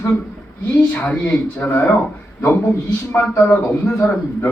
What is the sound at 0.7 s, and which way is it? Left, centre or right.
Speech, centre.